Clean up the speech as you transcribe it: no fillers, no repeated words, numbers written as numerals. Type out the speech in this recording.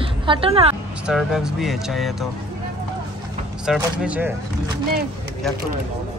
हटो ना। स्टारबक्स भी है, चाहिए तो। स्टारबक्स भी चाहिए? नहीं। क्या?